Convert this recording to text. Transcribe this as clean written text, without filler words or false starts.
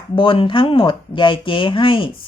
บนทั้งหมดยายเจ๊ให้